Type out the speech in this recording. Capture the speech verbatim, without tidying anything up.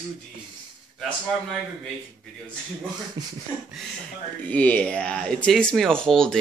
Two D. That's why I'm not even making videos anymore. Sorry. Yeah, it takes me a whole day.